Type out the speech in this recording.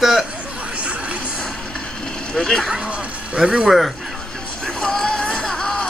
That? Where is he? Everywhere.